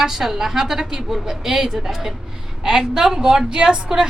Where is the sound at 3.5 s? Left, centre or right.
Right.